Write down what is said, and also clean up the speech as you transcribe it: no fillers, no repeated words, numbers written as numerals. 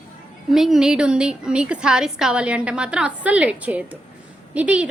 మీకు నీడ్ ఉంది, మీకు శారీస్ కావాలి అంటే మాత్రం అస్సలు లేట్ చేయొద్దు. ఇది.